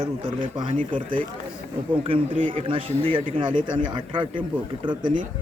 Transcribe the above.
उतरले, पाहणी करते. उपमुख्यमंत्री एकनाथ शिंदे या ठिकाणी आलेत आणि 18 टेम्पो की ट्रक त्यांनी.